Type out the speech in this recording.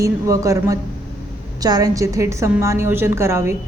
व कर्मचाऱ्यांचे थेट समायोजन करावे.